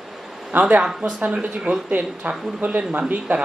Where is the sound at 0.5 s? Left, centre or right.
Right.